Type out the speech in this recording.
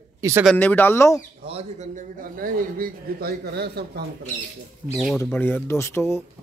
इसे गन्ने भी डाल लो। हाँ जी, गन्ने भी डालने हैं, ये भी जुताई कर रहे हैं, सब काम कर रहे हैं। बहुत बढ़िया दोस्तों।